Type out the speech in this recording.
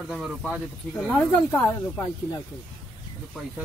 रोपा दे तो ठीक रहे। नहीं जानी का रोपाई कि नहीं। अरे पैसा।